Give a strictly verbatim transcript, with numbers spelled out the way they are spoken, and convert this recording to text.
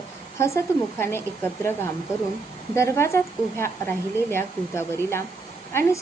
हसतमुखाने एकत्र काम करून दरवाजात उभ्या राहिलेल्या गोदावरीला आणि.